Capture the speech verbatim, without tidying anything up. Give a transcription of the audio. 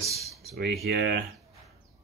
So we're here.